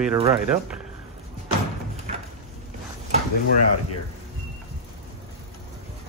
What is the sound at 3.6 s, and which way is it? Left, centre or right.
Speech, left.